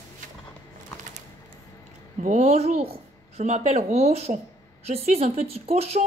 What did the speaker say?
Bonjour, je m'appelle Ronchon. Je suis un petit cochon.